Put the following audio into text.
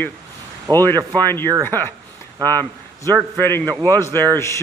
Only to find your Zerk fitting that was there.